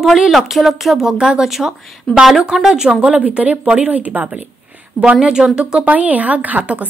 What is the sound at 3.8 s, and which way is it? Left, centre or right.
Speech, right.